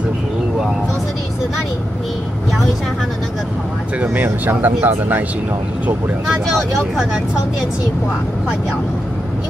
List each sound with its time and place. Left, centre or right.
4.0 s speech: right
6.2 s speech: centre